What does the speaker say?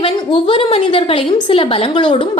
ஒவ்வொரு மனிதர்களையும் சில பலங்களோடும்